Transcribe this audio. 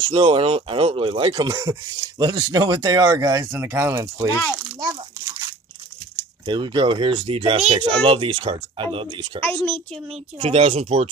No, I don't really like them. Let us know what they are, guys, in the comments, please. Here we go. Here's the draft picks. I love these cards. I love these cards. Me too, me too. 2004.